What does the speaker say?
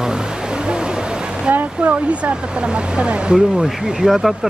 これお日さ当たったら真っ赤だよ。これも日が当たった。